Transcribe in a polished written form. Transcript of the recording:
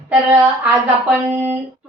तर आज आपण.